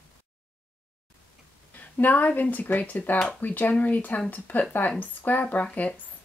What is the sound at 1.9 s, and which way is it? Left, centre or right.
Speech, left.